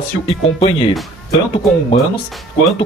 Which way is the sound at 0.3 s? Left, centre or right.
Left.